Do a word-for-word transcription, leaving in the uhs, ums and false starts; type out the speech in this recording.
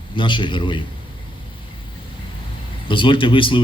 Наших героїв. Дозвольте висловити.